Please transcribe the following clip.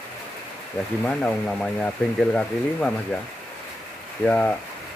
Ya gimana, om, namanya bengkel kaki lima, Mas, ya. Ya.